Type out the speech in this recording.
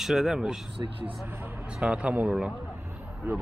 Lira eder mi? 38. Sana tam olur lan.